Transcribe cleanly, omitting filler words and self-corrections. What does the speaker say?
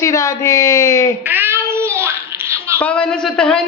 Radhe. पवन सुत।